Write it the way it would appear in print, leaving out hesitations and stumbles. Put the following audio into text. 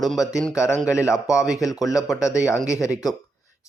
குடும்பத்தின் கரங்களில் அப்பாவிகள் கொல்லப்பட்டதை அங்கீகரிக்கும்.